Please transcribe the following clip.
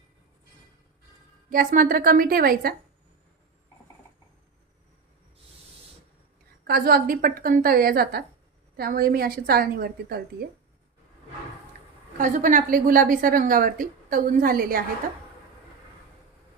Gas मात्र कमी ठेवायचा. काजू अगदी पटकन तळल्या जातात, त्यामुळे मी अशी चाळणीवरती तळतीये. काजू पण आपले गुलाबीसर रंगावरती तळून झालेले आहेत.